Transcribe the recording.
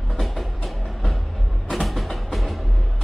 (no speech)